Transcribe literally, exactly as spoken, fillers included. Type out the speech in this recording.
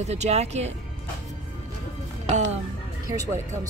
The jacket, um, here's what it comes